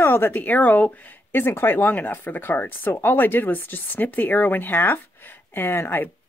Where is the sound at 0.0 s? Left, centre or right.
Left.